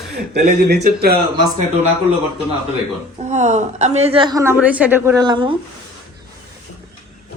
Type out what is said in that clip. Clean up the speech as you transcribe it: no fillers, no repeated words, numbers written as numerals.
তাহলে এই যে নিচেরটা মাঝখানেটা না করলেও পারতো না আপনারা এখন। হ্যাঁ, আমি এই যে এখন আবার এই সাইডে করে এলাম।